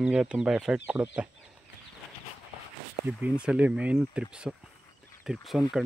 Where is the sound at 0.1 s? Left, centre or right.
Centre.